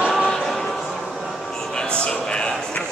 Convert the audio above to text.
Oh, that's so bad.